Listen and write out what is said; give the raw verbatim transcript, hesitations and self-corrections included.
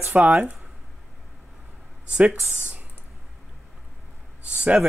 Five, six, seven.